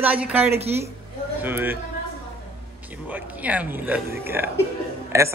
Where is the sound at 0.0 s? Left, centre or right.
Centre.